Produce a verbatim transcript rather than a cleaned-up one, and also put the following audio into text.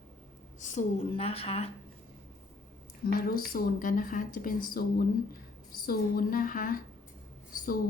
ศูนย์นะคะ มารูดศูนย์กันนะคะ จะเป็นศูนย์ ศูนย์นะคะ ศู